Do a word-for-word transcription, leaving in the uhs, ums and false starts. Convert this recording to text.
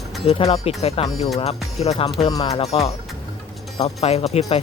หรือถ้าเราปิดไฟต่ำอยู่นะครับ ที่เราทำเพิ่มมาแล้วก็ stop ไฟกระพริบไฟ